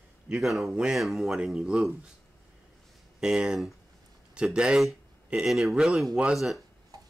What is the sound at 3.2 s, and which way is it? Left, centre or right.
Speech, centre.